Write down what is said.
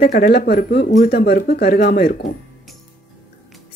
கடலைப்பருப்பு உளுத்தம்பருப்பு கருகாமல் இருக்கும்.